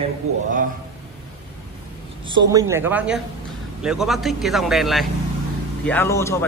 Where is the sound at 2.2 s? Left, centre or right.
Centre.